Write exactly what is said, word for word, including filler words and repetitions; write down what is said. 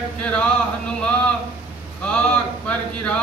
के राहनुमा खाक पर गिरा।